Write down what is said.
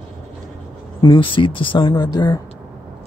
New seat design right there.